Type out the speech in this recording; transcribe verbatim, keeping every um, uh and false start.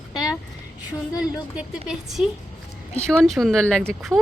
একটা সুন্দর লুক দেখতে পেয়েছি। ভীষণ সুন্দর লাগছে, খুব।